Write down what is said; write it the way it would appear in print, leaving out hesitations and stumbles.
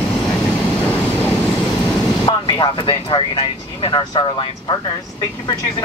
On behalf of the entire United team and our Star Alliance partners, thank you for choosing.